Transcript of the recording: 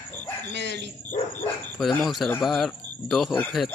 Podemos observar dos objetos.